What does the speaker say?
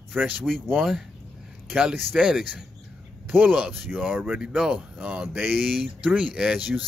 Fresh week one, Calisthenics, pull-ups, you already know. Day three, as you